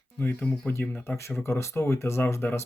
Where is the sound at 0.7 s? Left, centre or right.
Left.